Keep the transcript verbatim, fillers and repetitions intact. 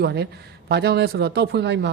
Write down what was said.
ပါတယ်။ဘာကြောင့်လဲဆိုတော့သော့ဖွင့်လိုက်မှ။